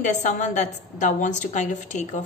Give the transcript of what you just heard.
There's someone that wants to kind of take a